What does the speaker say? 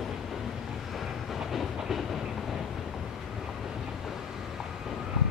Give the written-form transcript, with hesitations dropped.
(no speech)